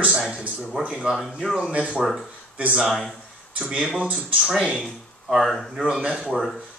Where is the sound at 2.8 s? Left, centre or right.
Centre.